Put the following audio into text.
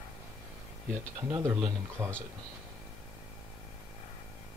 Yet another linen closet.